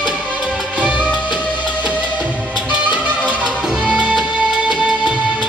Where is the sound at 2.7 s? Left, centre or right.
Centre.